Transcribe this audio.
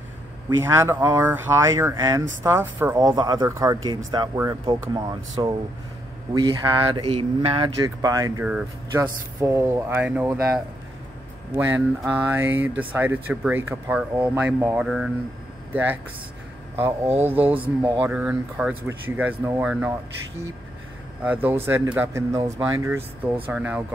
We had our higher end stuff for all the other card games that weren't Pokemon. So we had a Magic binder just full. I know that when I decided to break apart all my modern decks, all those modern cards, which you guys know are not cheap, those ended up in those binders. Those are now gone.